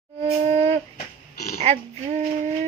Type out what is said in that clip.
Abu.